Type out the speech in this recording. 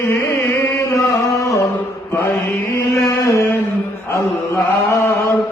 মিলন পাইলেন আল্লাহ।